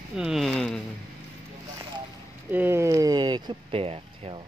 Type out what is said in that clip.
เอ๊ะ คือแปลกแท้